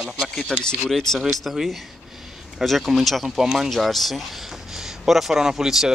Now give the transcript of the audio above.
La placchetta di sicurezza, questa qui, ha già cominciato un po' a mangiarsi. Ora farò una pulizia.